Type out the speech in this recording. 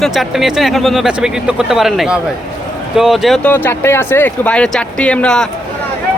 চারটে নিয়েছেন, এখন পর্যন্ত বেচা বিক্রি তো করতে পারেন নাই। না ভাই। তো যেহেতু চারটেই আছে, একটু বাইরে চারটি আমরা।